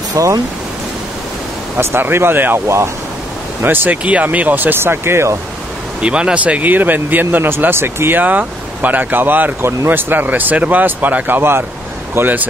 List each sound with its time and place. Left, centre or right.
0.1 s speech: right
1.8 s speech: right
3.6 s speech: right
6.0 s speech: centre